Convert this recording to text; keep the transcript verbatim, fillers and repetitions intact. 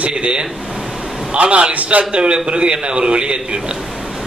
செய்தேன். ஆனால் இஸ்லாத்தை விட பிறகு என்னை அவர் வெளியேற்றிவிட்டார்.